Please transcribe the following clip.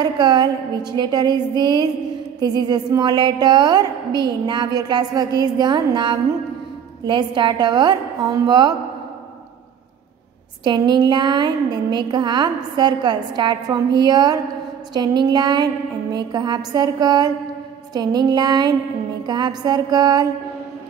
Circle. Which letter is this? This is a small letter B. Now your classwork is done. Now let's start our homework. Standing line, then make a half circle. Start from here, standing line and make a half circle. Standing line and make a half circle.